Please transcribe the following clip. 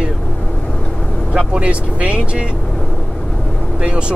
Japonês que vende, tem o seu